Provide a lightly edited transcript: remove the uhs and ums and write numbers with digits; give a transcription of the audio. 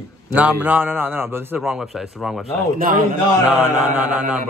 No, bro. This is the wrong website. It's the wrong website. No, no, no, no, no, no, no, no,